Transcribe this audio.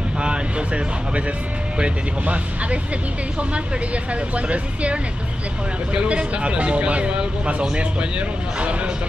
Ah, entonces a veces el cliente dijo más. A veces el cliente dijo más, pero ya saben cuántos hicieron, entonces le cobran por tres. Ah, como más honesto.